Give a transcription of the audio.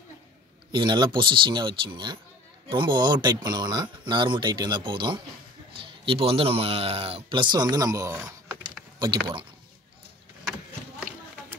இது நல்லா பொசிஷிங்காக வச்சுங்க. ரொம்ப ஓவர் டைட் பண்ண வேணாம், நார்மல் டைட் இருந்தால் போதும். இப்போ வந்து நம்ம ப்ளஸ் வந்து நம்ம வைக்க போகிறோம்.